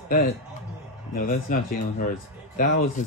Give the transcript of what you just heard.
No, that's not Jalen Hurts. That was